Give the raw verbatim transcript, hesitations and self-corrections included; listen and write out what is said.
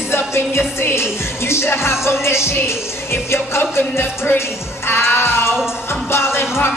Up in your city, you should hop on that shit if your coconut pretty. Ow, I'm ballin' hard.